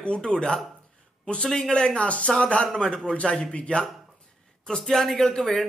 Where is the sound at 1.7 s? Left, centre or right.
Left.